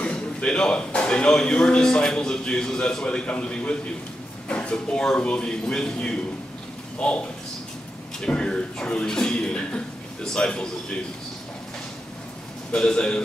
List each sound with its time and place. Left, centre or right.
0.0 s speech: centre
12.7 s speech: centre